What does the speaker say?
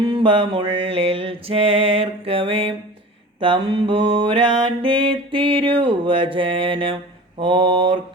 കുടുംബമുള്ളിൽ ചേർക്കവേ തമ്പുരാന്റെ തിരുവചനം.